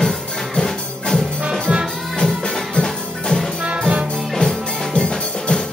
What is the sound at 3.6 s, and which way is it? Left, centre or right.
Music, right.